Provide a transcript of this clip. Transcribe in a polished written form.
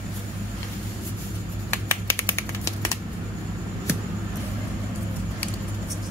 (no speech)